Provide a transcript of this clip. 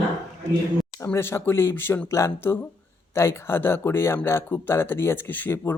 আমরা সকলেই ভীষণ ক্লান্ত, তাই খাওয়া দাওয়া করে আমরা খুব তাড়াতাড়ি আজকে শুয়ে পড়ব।